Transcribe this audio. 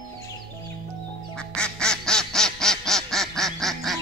(no speech)